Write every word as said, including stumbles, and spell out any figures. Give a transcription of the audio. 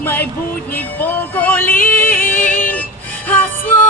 Майбутніх поколінь, а слово.